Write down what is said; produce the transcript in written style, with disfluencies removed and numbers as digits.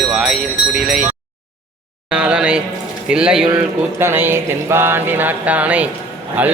வாயில் குடிலை நாதனை தில்லையுள் கூத்தனை தென்பாண்டி நாட்டானை.